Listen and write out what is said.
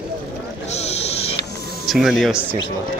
68 تبارك.